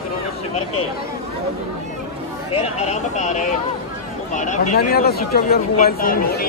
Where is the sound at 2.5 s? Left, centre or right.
Centre.